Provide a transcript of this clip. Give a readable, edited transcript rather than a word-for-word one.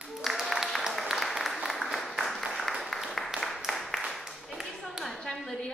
Thank you so much. I'm Lydia.